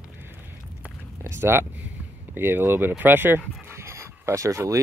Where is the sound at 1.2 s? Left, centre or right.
Right.